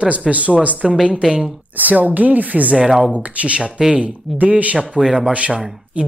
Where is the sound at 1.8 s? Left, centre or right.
Right.